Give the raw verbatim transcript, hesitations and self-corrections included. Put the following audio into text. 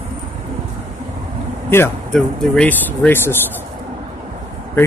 You know, the, the race, racist,